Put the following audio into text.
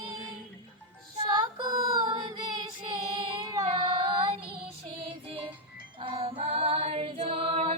সকল দেশের রানী সেজে আমার।